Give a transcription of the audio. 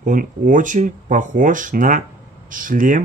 Он очень похож на шлем.